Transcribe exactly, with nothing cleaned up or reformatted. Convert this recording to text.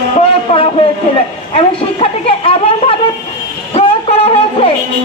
প্রয়োগ করা হয়েছিল এবং শিক্ষাটাকে এমনভাবে প্রয়োগ করা হয়েছে।